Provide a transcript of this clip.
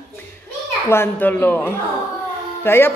Cuando lo...